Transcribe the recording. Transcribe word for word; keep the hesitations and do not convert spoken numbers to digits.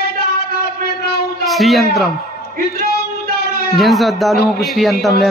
श्री यंत्रम, जिन श्रद्धालुओं को श्री यंत्रम लेना।